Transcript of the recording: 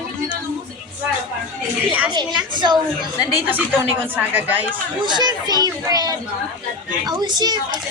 You can ask me na. So, Nandito si Toni Gonzaga, guys. Who's your favorite? Who's your